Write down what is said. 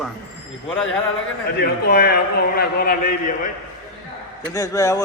ગોરા જ હારા લાગે ને. હજી હકો હે, હકો હમણાં ગોરા લઈ લે ભાઈ. ચંદ્રેશભાઈ, આવો.